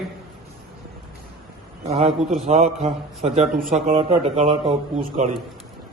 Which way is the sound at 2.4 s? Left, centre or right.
Right.